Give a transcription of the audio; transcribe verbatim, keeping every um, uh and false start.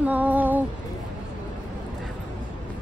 No.